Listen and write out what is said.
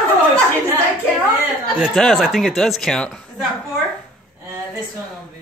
Oh, she Does that count? It does. I think it does count. Is that 4? This one will be.